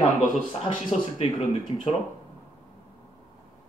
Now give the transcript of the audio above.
담가서 싹 씻었을 때 그런 느낌처럼.